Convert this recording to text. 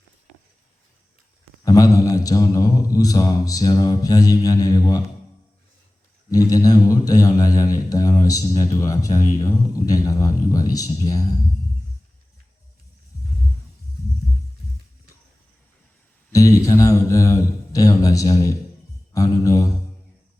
ဓမ္မသာလကျောင်းတော် ဦးဆောင်ဆရာတော်ဘုရားကြီးများနဲ့တကွ နေသင်တန်းကို တက်ရောက်လာကြတဲ့ သံဃာတော်ရှင်မြတ်တို့အား ဖျားပြီးတော့ ဦးတင်ဂါရဝပြုပါသည်ရှင်ဘုရား။ ဒီခန္ဓာကို တက်ရောက်လာကြတဲ့ အာနုတော်။